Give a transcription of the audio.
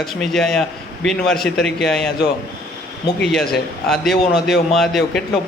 લક્ષ્મીજી અહીંયા બિનવારસી તરીકે અહીંયા જો મૂકી ગયા છે. આ દેવોનો દેવ મહાદેવ કેટલો.